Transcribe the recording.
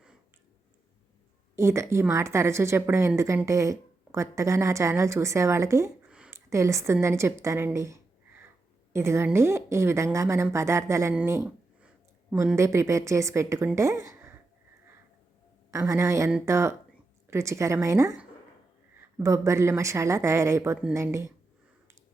ఈ మాట తరచూ చెప్పడం ఎందుకంటే కొత్తగా నా ఛానల్ చూసే వాళ్ళకి తెలుస్తుందని చెప్తానండి. ఇదిగోండి, ఈ విధంగా మనం పదార్థాలన్నీ ముందే ప్రిపేర్ చేసి పెట్టుకుంటే మనం ఎంతో రుచికరమైన బొబ్బర్ల మసాలా తయారైపోతుందండి.